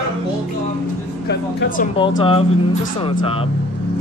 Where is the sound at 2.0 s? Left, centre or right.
Centre.